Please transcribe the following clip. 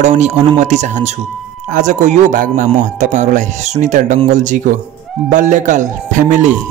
बढाउने अनुमति चाहन्छु। आजको यो भागमा म तपाईहरुलाई सुनिता डंगोलजीको बाल्यकाल, फ्यामिली।